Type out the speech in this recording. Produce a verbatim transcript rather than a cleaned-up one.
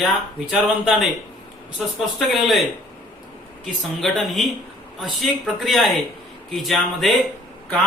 या विचारवंताने असं स्पष्ट केलेलं आहे की संघटन ही अशी एक प्रक्रिया आहे की ज्यामध्ये.